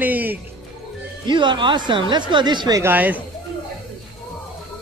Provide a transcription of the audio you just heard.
You are awesome. Let's go this way, guys.